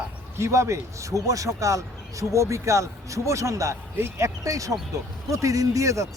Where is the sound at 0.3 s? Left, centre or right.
Right.